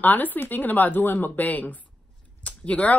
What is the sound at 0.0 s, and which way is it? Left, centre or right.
A woman's voice, left.